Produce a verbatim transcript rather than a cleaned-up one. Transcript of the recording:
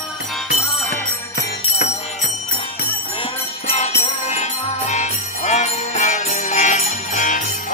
Hare Krishna, Krishna Krishna, Hare Hare.